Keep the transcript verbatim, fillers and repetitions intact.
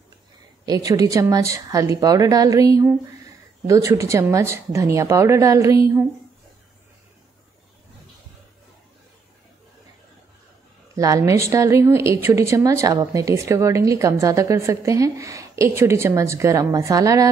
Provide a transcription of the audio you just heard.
एक छोटी चम्मच हल्दी पाउडर डाल रही हूँ, दो छोटी चम्मच धनिया पाउडर डाल रही हूँ, लाल मिर्च डाल रही हूँ एक छोटी चम्मच, आप अपने टेस्ट के अकॉर्डिंगली कम ज़्यादा कर सकते हैं। एक छोटी चम्मच गरम मसाला डाल।